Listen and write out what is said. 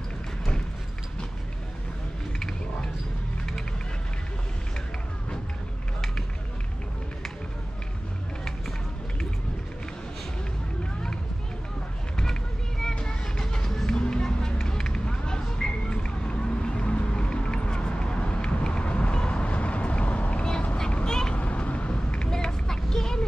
Me lo saqué.